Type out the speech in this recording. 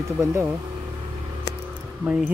Ito banda oh. May